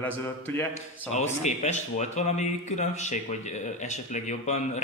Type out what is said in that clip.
Ezelőtt, ugye. Ahhoz képest volt valami különbség, hogy esetleg jobban